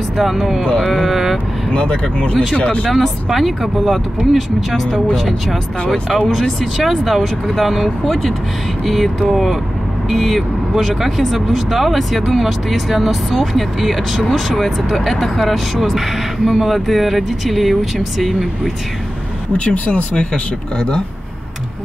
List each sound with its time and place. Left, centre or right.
0.2 s speech: centre
0.9 s vehicle: centre
1.7 s speech: left
2.9 s speech: centre
19.5 s speech: left